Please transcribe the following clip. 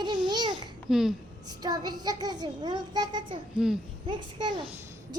Milk, strawberry टाकायचं, milk टाकायचं, mix केलं.